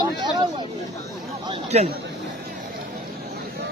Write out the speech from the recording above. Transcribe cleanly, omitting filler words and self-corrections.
Gelin.